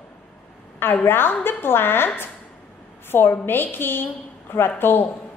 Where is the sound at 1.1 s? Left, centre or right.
Left.